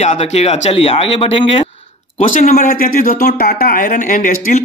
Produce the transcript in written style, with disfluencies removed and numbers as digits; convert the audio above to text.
याद रखिएगा। चलिए आगे बढ़ेंगे। क्वेश्चन नंबर है 33 दोस्तों, टाटा iron and steel.